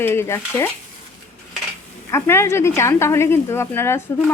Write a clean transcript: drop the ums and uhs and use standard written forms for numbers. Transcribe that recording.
হয়ে যাচ্ছে। আপনারা যদি চান তাহলে কিন্তু আপনারা শুধু।